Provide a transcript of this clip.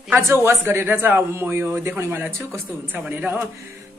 आज वास गरेर चाहिँ अब म यो देखाउनेवाला छु कस्तो हुन्छ भनेर हो।